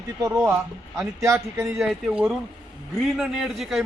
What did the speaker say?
तिथं रोवा आणि त्या ठिकाणी जे आहे ते वरून ग्रीन नेट जे काही.